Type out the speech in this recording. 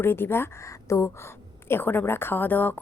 দিবা। তো এখন আমরা খাওয়া দাওয়া।